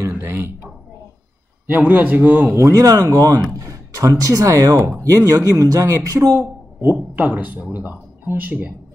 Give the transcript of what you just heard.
보이는데. 그냥 우리가 지금 on이라는 건 전치사예요. 얘는 여기 문장에 필요 없다 그랬어요. 우리가 형식에.